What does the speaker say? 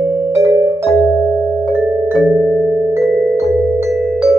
(no speech)